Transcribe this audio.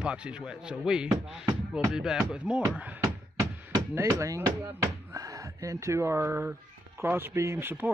Epoxy's wet. So we will be back with more nailing into our crossbeam support.